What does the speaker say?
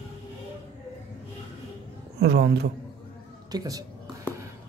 রন্ধ্র, ঠিক আছে।